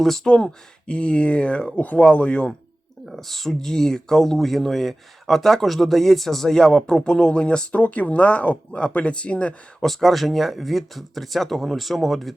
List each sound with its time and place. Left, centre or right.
0.3 s speech: centre
3.1 s speech: centre; by 9.6 s left
9.8 s speech: centre